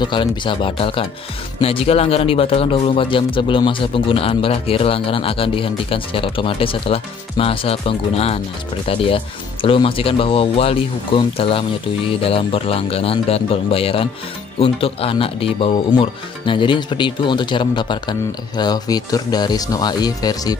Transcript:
Kalian bisa batalkan. Nah, jika langganan dibatalkan 24 jam sebelum masa penggunaan berakhir, langganan akan dihentikan secara otomatis setelah masa penggunaan. Nah, seperti tadi ya. Lalu memastikan bahwa wali hukum telah menyetujui dalam berlangganan dan pembayaran untuk anak di bawah umur. Nah, jadi seperti itu untuk cara mendapatkan fitur dari Snow AI versi.